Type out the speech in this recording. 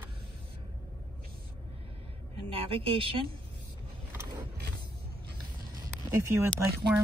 And navigation. If you would like more